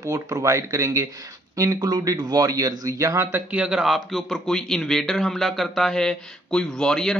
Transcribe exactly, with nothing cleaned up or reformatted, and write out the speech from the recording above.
Support provide करेंगे। Included warriors, यहाँ तक कि अगर आपके ऊपर कोई इन्वेडर हमला करता है, कोई वॉरियर।